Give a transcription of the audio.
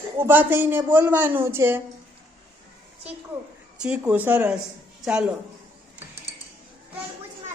ઊભા થઈને બોલવાનું છે. ચીકુ. ચીકુ, સરસ. ચાલો. તરબૂચમાં.